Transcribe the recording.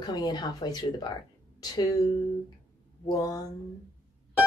Coming in halfway through the bar. 2, 1.